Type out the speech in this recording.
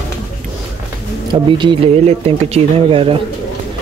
अभी जी ले लेते हैं कुछ चीज़ें वगैरह।